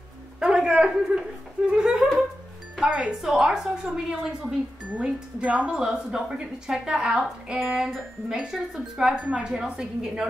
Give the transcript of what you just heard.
Oh my god. Alright, so our social media links will be linked down below, so don't forget to check that out. And make sure to subscribe to my channel so you can get notified.